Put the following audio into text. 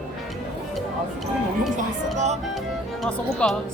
아, 그럼 용용도 한번 쓸까? 하나 써볼까?